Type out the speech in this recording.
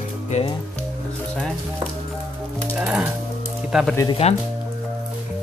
Oke, selesai. Kita berdirikan.